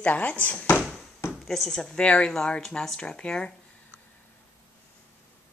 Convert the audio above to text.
That. This is a very large master up here.